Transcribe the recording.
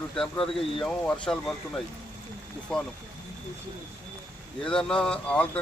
టెంపరీగా ఏమో వర్షాలు పడుతున్నాయి, తుఫాను ఏదన్నా.